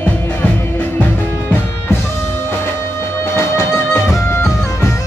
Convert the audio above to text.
(no speech)